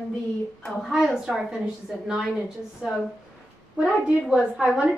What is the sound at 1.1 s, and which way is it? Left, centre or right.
A woman's voice, centre.